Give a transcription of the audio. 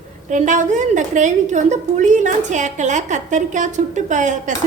ரெண்டாவது இந்த கிரேவிக்கு வந்து புளியெலாம் சேர்க்கலை, கத்தரிக்காய் சுட்டு.